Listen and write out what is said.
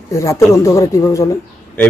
রাতের অন্ধকারে কিভাবে চলেন? এই।